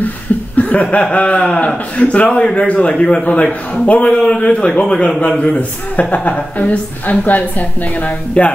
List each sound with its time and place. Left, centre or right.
0.6 s chuckle: left
1.1 s a man's voice: left